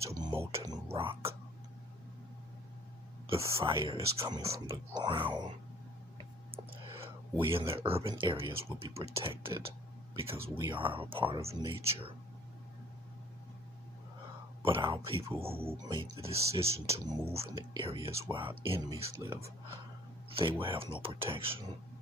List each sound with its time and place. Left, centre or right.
0.0 s speech: centre
0.9 s speech: right
3.3 s speech: centre
6.5 s clicking: right
7.5 s speech: right
10.3 s speech: centre
10.7 s speech: right
14.6 s speech: right
20.6 s speech: right